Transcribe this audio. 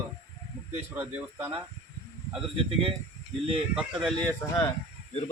ಮುಕ್ತೇಶ್ವರ ದೇವಸ್ಥಾನ. ಅದ್ರ ಜೊತೆಗೆ ಇಲ್ಲಿ ಪಕ್ಕದಲ್ಲಿಯೇ ಸಹ.